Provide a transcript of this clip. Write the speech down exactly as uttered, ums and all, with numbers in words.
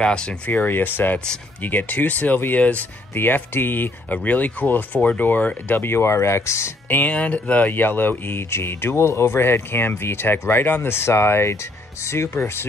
Fast and Furious sets. You get two Silvias, the F D, a really cool four-door W R X, and the yellow E G. Dual overhead cam V TEC right on the side. Super, super.